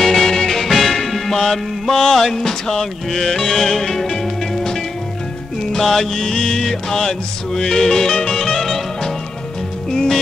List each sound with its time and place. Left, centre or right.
0.0 s music: centre
0.6 s music: centre